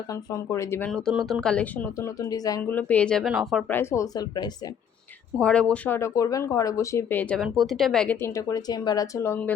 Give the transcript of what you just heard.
Confirm করে দিবেন। নতুন নতুন কালেকশন, নতুন নতুন ডিজাইনগুলো পেয়ে যাবেন offer price, wholesale প্রাইসে। ঘরে বসে অর্ডার করবেন, ঘরে বসেই পেয়ে যাবেন। প্রতিটা ব্যাগে তিনটা করে চেম্বার আছে, লং বেল।